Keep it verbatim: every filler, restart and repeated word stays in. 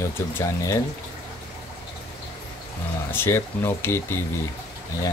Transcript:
YouTube channel, uh, Chef Noki T V. Ayan.